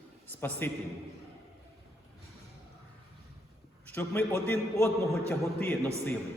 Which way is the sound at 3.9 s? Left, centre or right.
Centre.